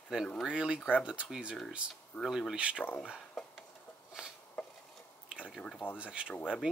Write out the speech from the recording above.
And then really grab the tweezers really, really strong. Gotta get rid of all this extra webbing.